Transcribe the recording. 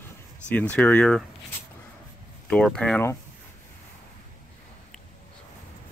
It's the interior door panel.